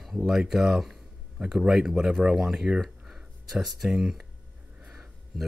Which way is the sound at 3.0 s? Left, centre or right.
Centre.